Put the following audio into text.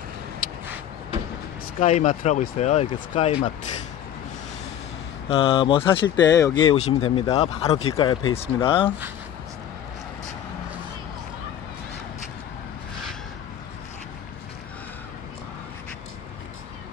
스카이마트라고 있어요. 이렇게 스카이마트. 뭐 사실 때 여기에 오시면 됩니다. 바로 길가 옆에 있습니다.